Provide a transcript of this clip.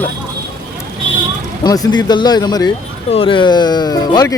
நம்ம சிந்திக்கிறதெல்லாம் இந்த மாதிரி ஒரு வாழ்க்கை.